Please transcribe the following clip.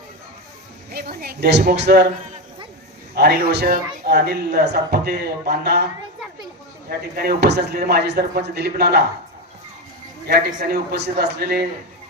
Deshmukh sir, Anil Satpute बांना, या ठिकाणी उपस्थित असलेले माजी सरपंच दिलीप नाना, या ठिकाणी उपस्थित असलेले.